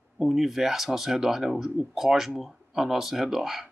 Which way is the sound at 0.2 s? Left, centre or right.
Centre.